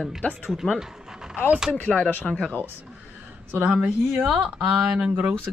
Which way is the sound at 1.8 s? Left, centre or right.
Left.